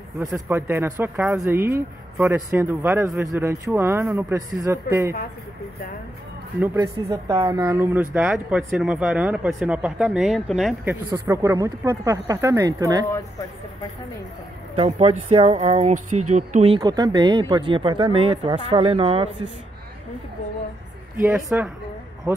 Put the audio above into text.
E vocês podem ter aí na sua casa aí, florescendo várias vezes durante o ano, não precisa ter... Fácil de cuidar. Não precisa estar na luminosidade, pode ser numa varanda, pode ser no apartamento, né? Porque as pessoas procuram muito planta para apartamento, né? Pode ser para apartamento. Então pode ser a Oncidium Twinkle também, pode ir em apartamento, as Phalaenopsis. Muito boa. E essa